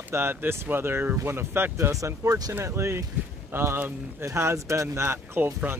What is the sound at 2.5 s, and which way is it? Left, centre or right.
Speech, right.